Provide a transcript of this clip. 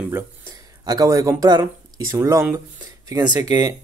Acabo de comprar, hice un long. Fíjense que